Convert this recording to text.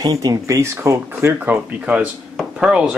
Painting base coat, clear coat, because pearls